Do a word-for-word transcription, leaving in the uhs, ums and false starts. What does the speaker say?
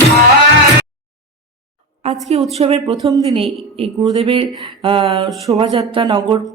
আজকে উৎসবের প্রথম দিনেই এই গুরুদেবের শোভাযাত্রা নগর।